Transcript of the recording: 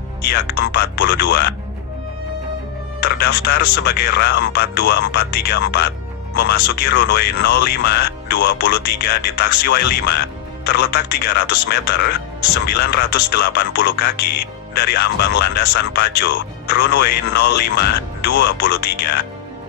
Yak 42. Terdaftar sebagai RA 42434, memasuki runway 05, 23 di taxiway 5, terletak 300 meter, 980 kaki, dari ambang landasan pacu, runway 05, 23.